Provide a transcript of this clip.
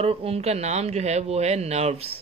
और उनका नाम जो है वो है नर्व्स।